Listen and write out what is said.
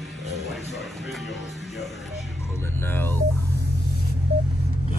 Pulling out.